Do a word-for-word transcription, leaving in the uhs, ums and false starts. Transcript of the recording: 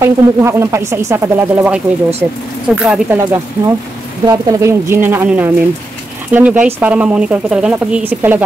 Pa yung kumukuha ko ng paisa-isa, padala-dalawa kay Kuya Joseph. So grabe talaga, no? Grabe talaga yung gin na naano namin. Alam nyo guys, para ma-monitor ko talaga, napag-iisip talaga.